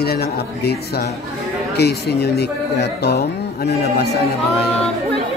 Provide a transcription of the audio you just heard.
Na ng update sa case niyo ni Tom? Ano na ba? Saan na ba ngayon? Well,